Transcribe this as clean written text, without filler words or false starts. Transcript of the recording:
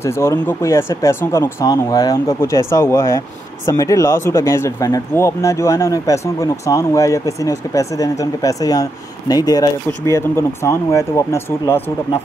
और उनको कोई ऐसे पैसों का नुकसान हुआ है, उनका कुछ ऐसा हुआ है, submitted law suit against defendant, वो अपना जो है ना उन्हें पैसों को नुकसान हुआ है या किसी ने उसके पैसे देने थे, उनके पैसे यहाँ नहीं दे रहा या कुछ भी है, तो उनको नुकसान हुआ है, तो वो अपना लॉ सूट अपना।